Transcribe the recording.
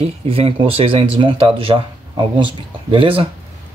E vem com vocês aí desmontado já alguns bicos, beleza?